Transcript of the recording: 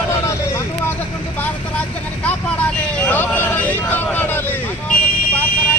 మనువాదుల నుండి భారత రాజ్యాంగాన్ని కాపాడాలి. మనువాదుల నుండి భారత.